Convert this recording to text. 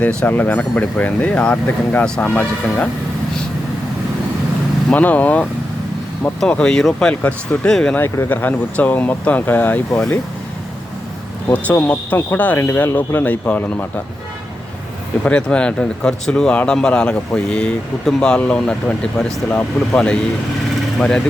దేశాల్లో వెనకబడిపోయింది ఆర్థికంగా, సామాజికంగా. మనం మొత్తం ఒక 1000 రూపాయల ఖర్చుతోటి వినాయకుడి విగ్రహాన్ని ఉత్సవం మొత్తం అయిపోవాలి. ఉత్సవం మొత్తం కూడా 2000 లోపులోనే అయిపోవాలన్నమాట. విపరీతమైనటువంటి ఖర్చులు, ఆడంబరాలకు పోయి కుటుంబాల్లో ఉన్నటువంటి పరిస్థితులు అప్పుల పాలయ్యి మరి అది.